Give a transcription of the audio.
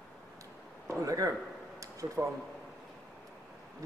Oh, lekker. Een soort van.